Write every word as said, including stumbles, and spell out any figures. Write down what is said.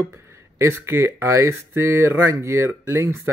Es que a este Ranger le instalé.